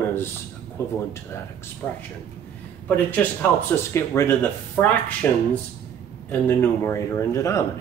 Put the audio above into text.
Is equivalent to that expression. But it just helps us get rid of the fractions in the numerator and denominator.